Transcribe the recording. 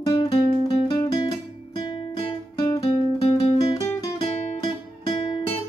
(no speech)